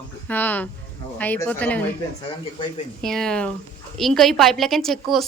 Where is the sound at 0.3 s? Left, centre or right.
Centre.